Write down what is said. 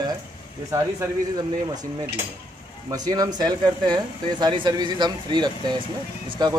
ये सारी सर्विसेज हमने ये मशीन में दी है। मशीन हम सेल करते हैं तो ये सारी सर्विसेज हम फ्री रखते हैं इसमें, इसका कोई।